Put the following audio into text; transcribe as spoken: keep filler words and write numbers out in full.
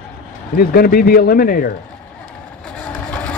It is gonna be the Eliminator.